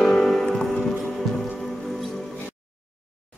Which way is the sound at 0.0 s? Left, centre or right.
Centre.